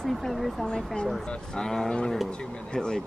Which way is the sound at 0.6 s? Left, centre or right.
Centre.